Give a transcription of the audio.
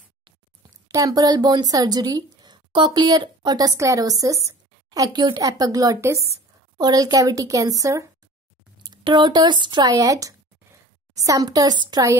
Temporal bone surgery, cochlear otosclerosis, acute epiglottitis, oral cavity cancer, Trotter's triad, Samter's triad.